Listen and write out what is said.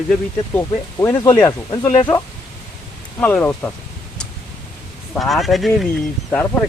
যে বিতে তোপে ওখানে চলে আসো, ওখানে চলে আসো, মালের ব্যবস্থা আছে। চাটা নিয়ে নি, তারপরে।